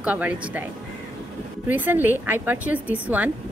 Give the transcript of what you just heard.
Coverage দেয়। Recently I purchase this one.